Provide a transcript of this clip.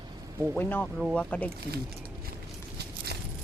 ปลูกไว้นอกรั้วก็ได้กิน